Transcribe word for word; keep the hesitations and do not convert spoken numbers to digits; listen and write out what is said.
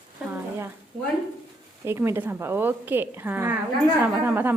हां, या. वन. एक मिनिट थांबा. ओके, हां, थांबा थांबा थांबा.